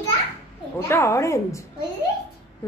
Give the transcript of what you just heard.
ওটা অরেঞ্জ।